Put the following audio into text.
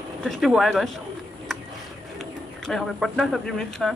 Tasty हुआ है guys. यहाँ पे पटना सब्जी मिक्स है।